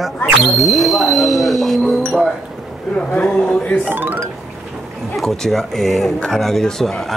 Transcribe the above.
ビーム。こちら、唐揚げですわ。